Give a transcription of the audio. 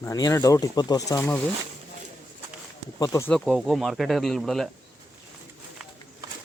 ನನಗೇನೋ ಡೌಟ್, 20 ವರ್ಷ ಅನ್ನೋದು. 20 ವರ್ಷದಾಗ ಕೋಕೋ ಮಾರ್ಕೆಟೇ ಇರಲಿಲ್ಲ ಬಿಡಲೆ.